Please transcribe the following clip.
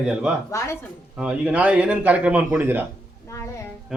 ಅಲ್ವಾ? ಬಹಳ ಚೆನ್ನಾಗಿ. ಈಗ ನಾಳೆ ಏನೇನು ಕಾರ್ಯಕ್ರಮ ಅನ್ಕೊಂಡಿದ್ದೀರಾ? ನಾಳೆ.